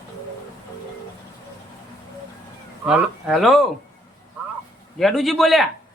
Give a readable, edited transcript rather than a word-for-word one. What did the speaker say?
Hello hello, ગેડુજી બોલ્યા?